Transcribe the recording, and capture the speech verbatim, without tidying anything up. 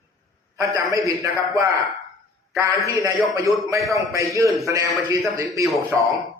ถ้าจำไม่ผิดนะครับว่าการที่นายกประยุทธ์ไม่ต้องไปยื่นแสดงบัญชีทรัพย์สินปี หกสอง